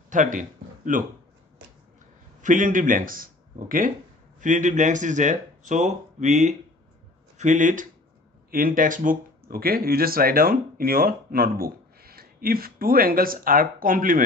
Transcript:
13. Look, fill in the blanks. Okay, fill in the blanks is there. So we fill it in textbook. Okay, you just write down in your notebook. If two angles are complementary.